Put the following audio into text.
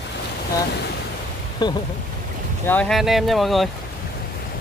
Rồi hai anh em nha mọi người.